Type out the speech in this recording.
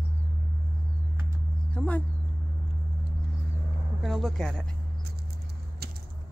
Come on. We're going to look at it.